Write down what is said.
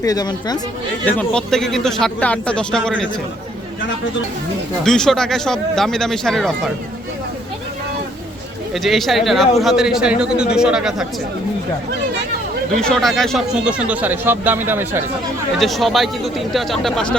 পেয়ে যাবেন ফ্রেন্ডস। দেখুন প্রত্যেকে কিন্তু 7টা 8টা 10টা করে নিচ্ছে। 200 টাকায় সব দামি দামি শাড়ির অফার। এই যে এই শাড়িটা, আপুর হাতের এই শাড়িটাও কিন্তু 200 টাকা থাকছে। 200 টাকায় সব সুন্দর সুন্দর শাড়ি, সব দামি দামি শাড়ি। এই যে সবাই কিন্তু 3টা 4টা 5টা।